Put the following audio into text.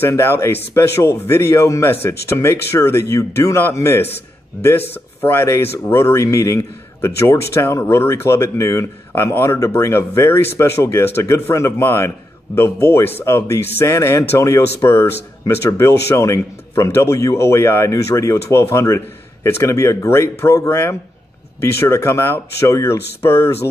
Send out a special video message to make sure that you do not miss this Friday's Rotary meeting, the Georgetown Rotary Club at noon. I'm honored to bring a very special guest, a good friend of mine, the voice of the San Antonio Spurs, Mr. Bill Schoening from WOAI News Radio 1200. It's going to be a great program. Be sure to come out, show your Spurs.